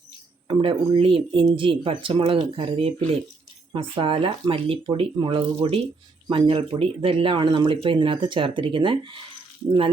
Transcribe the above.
നമ്മുടെ ഉള്ളിയും ഇഞ്ചിയും പച്ചമുളകും കറിവേപ്പിലയും മസാല, മല്ലിപ്പൊടി, മുളക് പൊടി, മഞ്ഞൾപ്പൊടി ഇതെല്ലാമാണ് നമ്മളിപ്പോൾ ഇതിനകത്ത് ചേർത്തിരിക്കുന്നത്.